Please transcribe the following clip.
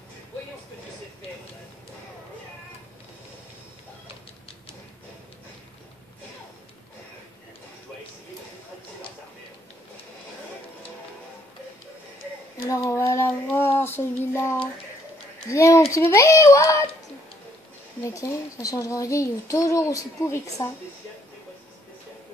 Voyons ce que tu sais faire, Rodan. Je dois essayer de neutraliser leurs armures. Alors on va la voir, celui-là. Viens mon petit bébé, what? Mais tiens, ça changera rien, il est toujours aussi pourri que ça.